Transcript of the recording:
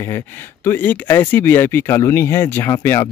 है। तो एक ऐसी VIP colony है जहां पे आप।